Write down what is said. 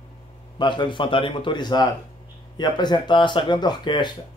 Batalhão de Infantaria Motorizada, e apresentar essa grande orquestra.